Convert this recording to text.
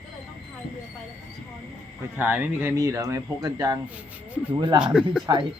ก็เลยต้องพายเรือไปแล้วก็ช้อน ไฟฉายไม่มีใครมีเหรอไม่พกกันจัง ถึงเวลาไม่ใช้